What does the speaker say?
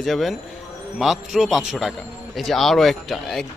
যাবেন মাত্র 500 টাকা। এই যে আরও একটা।